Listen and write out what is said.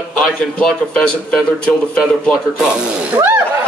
I can pluck a pheasant feather till the feather plucker comes.